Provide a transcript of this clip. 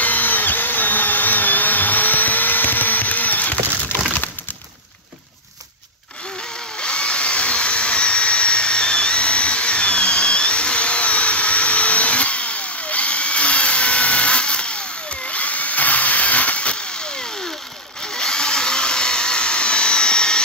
(no speech)